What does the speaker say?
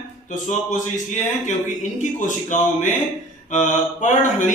तो स्वपोषी इसलिए है क्योंकि इनकी कोशिकाओं में पर्णहरित।